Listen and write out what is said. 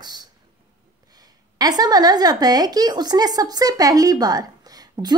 ऐसा माना जाता है कि उसने सबसे पहली बार जो